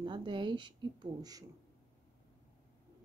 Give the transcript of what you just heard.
Na 10 e puxo.